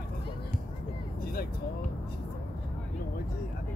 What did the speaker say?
She's like tall. She's tall. You know what, G? I think.